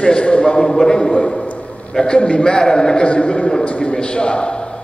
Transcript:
Transferred my little butt anyway. And I couldn't be mad at him because he really wanted to give me a shot.